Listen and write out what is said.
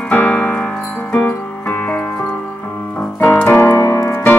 (no speech)